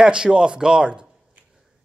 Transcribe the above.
Catch you off guard.